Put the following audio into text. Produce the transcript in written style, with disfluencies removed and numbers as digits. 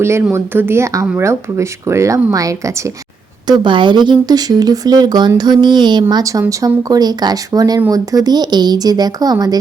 ফুলের মধ্য দিয়ে আমরাও প্রবেশ করলাম মায়ের কাছে। তো বাইরে কিন্তু শিউলি ফুলের গন্ধ নিয়ে মা ছমছম করে কাশবনের মধ্য দিয়ে এই যে দেখো আমাদের।